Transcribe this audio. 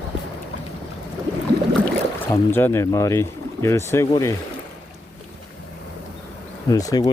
감자 4마리, 13고리. 13고리.